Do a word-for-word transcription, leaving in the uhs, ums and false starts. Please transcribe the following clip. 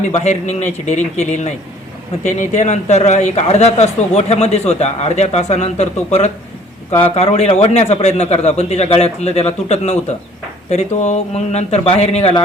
आम्ही बाहेर निघण्याची डेअरिंग केलेली नाही. मग त्याने त्यानंतर एक अर्धा तास तो गोठ्यामध्येच होता. अर्ध्या तासानंतर तो परत का कारवडीला ओढण्याचा प्रयत्न करता, पण त्याच्या गळ्यातलं त्याला तुटत नव्हतं. तरी तो मग नंतर बाहेर निघाला.